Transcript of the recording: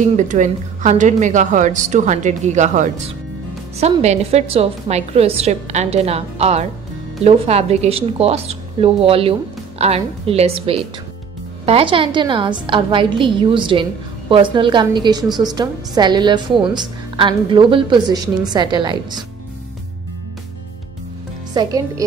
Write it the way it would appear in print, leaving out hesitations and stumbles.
Between 100 MHz to 100 GHz. Some benefits of microstrip antenna are low fabrication cost, low volume, and less weight. Patch antennas are widely used in personal communication system, cellular phones, and global positioning satellites. Second